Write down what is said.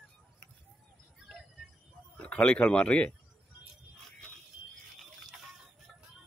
खड़ी खड़ मार रही है।